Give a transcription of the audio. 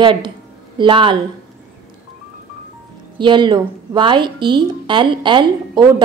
Red, Lal. Yellow, YELLOW।